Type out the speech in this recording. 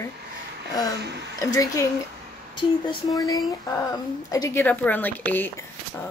I'm drinking tea this morning. I did get up around like 8.